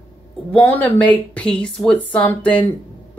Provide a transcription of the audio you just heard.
Want to make peace with something.